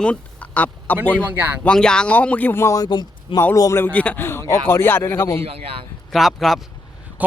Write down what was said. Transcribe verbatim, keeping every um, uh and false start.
นู้นอับอับบน มันมีวังยาง วังยางอ๋อเมื่อกี้ผมมาวังผมเหมารวมเลยเมื่อกี้อ๋อขออนุญาตด้วยนะครับผม มีวังยาง ครับครับ